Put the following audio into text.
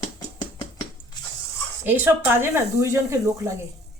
এইসব কাজে না দুইজনকে লোক লাগে।